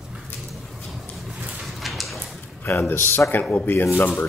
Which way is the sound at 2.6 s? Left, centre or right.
Left.